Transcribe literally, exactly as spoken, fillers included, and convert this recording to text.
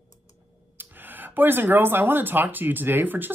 Boys and girls, I want to talk to you today for just